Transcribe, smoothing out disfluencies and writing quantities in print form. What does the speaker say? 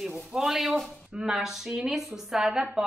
Foliju. Mašini su sada